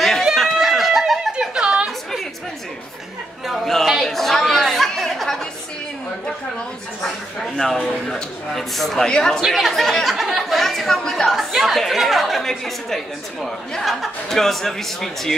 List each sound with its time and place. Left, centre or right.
0.4 s a sound: centre
1.9 s chatter: centre
3.4 s a sound: centre
4.1 s chatter: centre
7.0 s speech: centre
9.5 s a woman's voice: centre
11.2 s a woman's voice: centre